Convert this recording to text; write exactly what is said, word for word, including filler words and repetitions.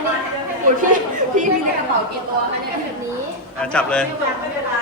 โอ้ยพี่พี่มีในกระเป๋ากี่ตัวคะเนี่ยแบบนี้ อ่ะจับเลย